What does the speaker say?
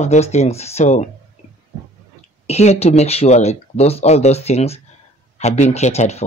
Of those things. So he had to make sure like all those things have been catered for.